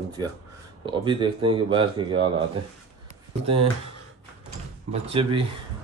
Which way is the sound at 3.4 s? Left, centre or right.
Centre.